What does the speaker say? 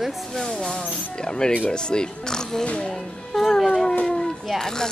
Looks a little long. Yeah, I'm ready to go to sleep. I'm waiting. Can I get it? Yeah, I'm not.